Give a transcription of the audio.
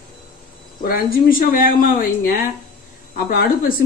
ஒரு 5 நிமிஷம் வேகமாக வைங்க. அப்புறம் அடுப்பை.